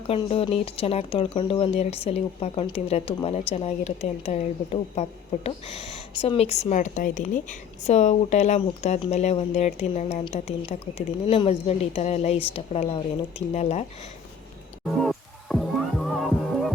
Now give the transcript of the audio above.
ಹಾಕೊಂಡು ನೀರು ಚೆನ್ನಾಗಿ ತೊಳ್ಕೊಂಡು ಒಂದೆರಡು ಸಲ ಉಪ್ಪು ಹಾಕೊಂಡು ತಿಂದರೆ ತುಂಬಾ ಚೆನ್ನಾಗಿರುತ್ತೆ ಅಂತ ಹೇಳ್ಬಿಟ್ಟು ಉಪ್ಪು ಹಾಕ್ಬಿಟ್ಟು ಸೊ ಮಿಕ್ಸ್ ಮಾಡ್ತಾಯಿದ್ದೀನಿ. ಸೊ ಊಟ ಎಲ್ಲ ಮುಗ್ದಾದ್ಮೇಲೆ ಒಂದೆರಡು ತಿನ್ನೋಣ ಅಂತ ತಿಂತ ಕೂತಿದ್ದೀನಿ. ನಮ್ಮ ಹಸ್ಬೆಂಡ್ ಈ ಥರ ಎಲ್ಲ ಇಷ್ಟಪಡಲ್ಲ, ಅವ್ರೇನು ತಿನ್ನಲ್ಲ.